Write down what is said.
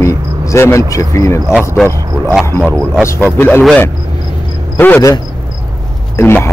زي ما أنتم شايفين الأخضر والأحمر والاصفر بالألوان. هو ده المحطة.